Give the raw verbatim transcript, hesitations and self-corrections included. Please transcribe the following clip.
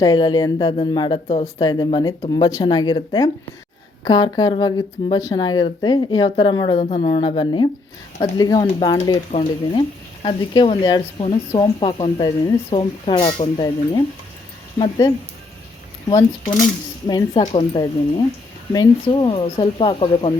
ಸ್ಟೈಲಲ್ಲಿ ಅಂತ ಅದನ್ನು ಮಾಡೋದು ತೋರಿಸ್ತಾ ಇದ್ದೀನಿ ಬನ್ನಿ. ತುಂಬ ಚೆನ್ನಾಗಿರುತ್ತೆ, ಖಾರ ಖಾರವಾಗಿ ತುಂಬ ಚೆನ್ನಾಗಿರುತ್ತೆ. ಯಾವ ಥರ ಮಾಡೋದು ಅಂತ ನೋಡೋಣ ಬನ್ನಿ. ಮೊದಲಿಗೆ ಒಂದು ಬಾಣಲಿ ಇಟ್ಕೊಂಡಿದ್ದೀನಿ. ಅದಕ್ಕೆ ಒಂದು ಎರಡು ಸ್ಪೂನು ಸೋಂಪು ಹಾಕ್ಕೊತಾ ಇದ್ದೀನಿ, ಸೋಂಪು ಕಾಳು ಹಾಕ್ಕೊತಾ ಇದ್ದೀನಿ. ಮತ್ತು ಒಂದು ಸ್ಪೂನು ಮೆಣಸು ಹಾಕ್ಕೊತಾ ಇದ್ದೀನಿ. ಮೆಣಸು ಸ್ವಲ್ಪ ಹಾಕ್ಕೋಬೇಕು, ಒಂದು.